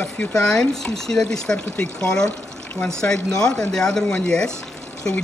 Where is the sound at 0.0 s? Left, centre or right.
Centre.